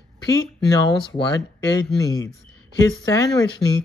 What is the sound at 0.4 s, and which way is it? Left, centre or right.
Speech, centre.